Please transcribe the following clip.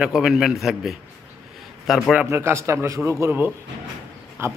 Commitment থাকবে। তারপরে আপনার কাজটা আমরা শুরু করব।